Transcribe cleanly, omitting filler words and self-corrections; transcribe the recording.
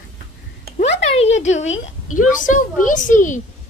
What are you doing? You're so busy.